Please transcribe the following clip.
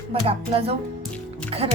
बघा, आपला जो.